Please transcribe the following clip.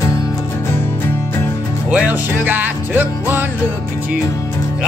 Well, sugar, I took one look at you.